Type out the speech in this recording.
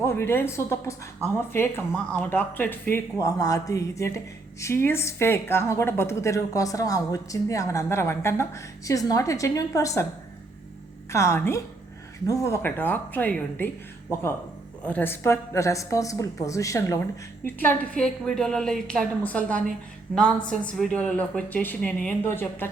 వీడేం సూదపు, ఆమె ఫేక్ అమ్మ, ఆమె డాక్టరేట్ ఫేకు, ఆమె అది ఇది అంటే she is fake. ఆమె కూడా బతుకు తెరువు కోసం ఆమె వచ్చింది, ఆమెను అందరం అంటున్నాం. She is not a genuine person. కానీ నువ్వు ఒక డాక్టర్ అయి ఉండి, ఒక రెస్పాన్సిబుల్ పొజిషన్లో ఉండి, ఇట్లాంటి ఫేక్ వీడియోలలో, ఇట్లాంటి ముసల్దాని నాన్ సెన్స్ వీడియోలలోకి వచ్చేసి నేను ఏందో చెప్తా.